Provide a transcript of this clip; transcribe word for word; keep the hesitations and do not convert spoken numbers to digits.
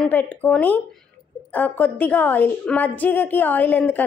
పెట్టుకొని కొద్దిగా oil, మజ్జిగకి oil ఎందుకంటే.